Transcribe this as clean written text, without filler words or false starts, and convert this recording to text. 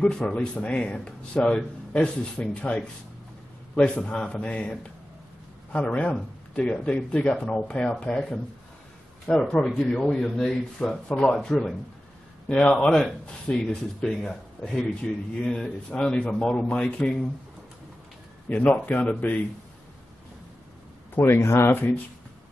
Good for at least an amp. So as this thing takes less than half an amp, hunt around and dig up an old PowerPak, and that'll probably give you all you need for light drilling. Now, I don't see this as being a heavy duty unit. It's only for model making. You're not going to be putting half-inch